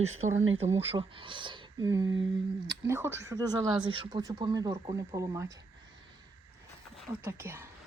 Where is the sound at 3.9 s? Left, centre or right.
Centre.